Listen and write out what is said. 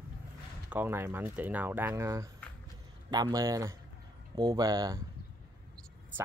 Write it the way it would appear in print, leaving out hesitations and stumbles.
Con này mà anh chị nào đang đam mê này, mua về.